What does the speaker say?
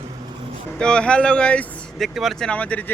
তো hello guys, দেখতে পাচ্ছেন আমাদের যে।